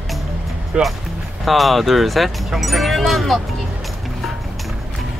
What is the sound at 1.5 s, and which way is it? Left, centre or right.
Speech, centre.